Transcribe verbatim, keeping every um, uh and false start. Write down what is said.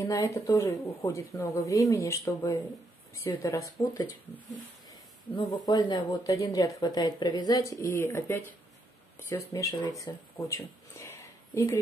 И на это тоже уходит много времени, чтобы все это распутать. Ну, буквально вот один ряд хватает провязать, и опять все смешивается в кучу. И